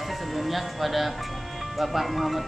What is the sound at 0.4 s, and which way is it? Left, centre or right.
Speech, centre.